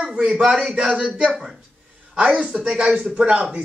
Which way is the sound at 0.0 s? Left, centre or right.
Centre.